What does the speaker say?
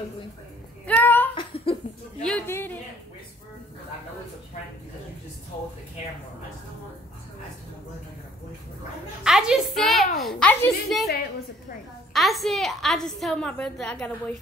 Girl, you did it. Can't whisper because I know it's a prank because you just told the camera. I just told my brother I got a boyfriend. I just said it was a prank. I said I just told my brother I got a boyfriend.